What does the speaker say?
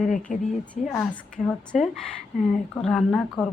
রেখে দিয়েছি। আজকে হচ্ছে রান্না করব।